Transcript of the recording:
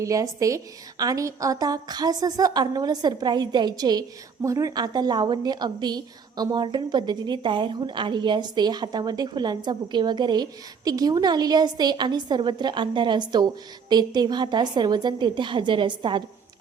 असते आणि आता खास असं अर्णवला सरप्राईज द्यायचे म्हणून आता लावण्य अगदी मॉडर्न पद्धतीने तयार होऊन आलेली असते. हातामध्ये फुलांचा बुके वगैरे ती घेऊन आलेली असते आणि सर्वत्र अंधार असतो तेव्हा आता सर्वजण तेथे हजर असतात.